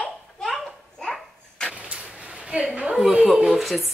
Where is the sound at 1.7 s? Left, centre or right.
Right.